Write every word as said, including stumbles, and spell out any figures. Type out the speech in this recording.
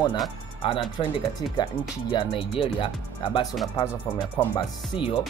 Ana trend katika nchi ya Nigeria, na basi unapaswa fahamu ya kwamba sio.